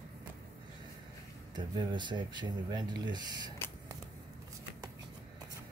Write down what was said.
The Vivisection Evangelist.